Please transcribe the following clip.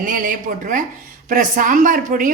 எண்ணெயிலேயே போட்டுருவேன். அப்புறம் சாம்பார் பொடியும்.